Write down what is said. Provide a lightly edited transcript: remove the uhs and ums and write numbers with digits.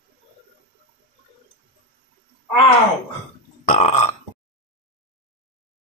Ow!